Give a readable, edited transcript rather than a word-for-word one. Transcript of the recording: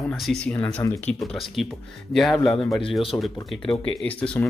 Aún así siguen lanzando equipo tras equipo. Ya he hablado en varios videos sobre por qué creo que este es uno